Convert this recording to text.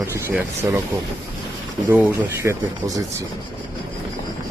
Zobaczycie, jak co roku dużo świetnych pozycji.